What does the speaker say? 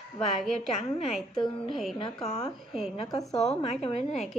Và gel trắng này tương thì nó có số máy trong đến này.